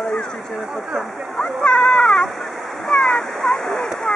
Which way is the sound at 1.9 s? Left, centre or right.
Centre.